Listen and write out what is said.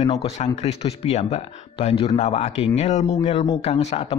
Minangka Sang Kristus piyambak banjur nawakake ngelmu-ngelmu kang.